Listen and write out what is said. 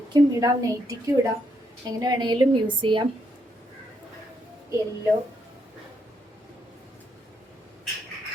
ഇടാം, നൈറ്റിക്കും ഇടാം, എങ്ങനെ വേണമെങ്കിലും യൂസ് ചെയ്യാം. യെല്ലോ.